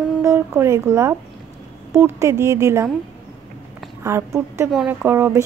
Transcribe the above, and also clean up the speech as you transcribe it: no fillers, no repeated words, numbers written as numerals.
সুন্দর করে এগুলা পুড়তে দিয়ে দিলাম। আর পুড়তে মনে করো বেশি।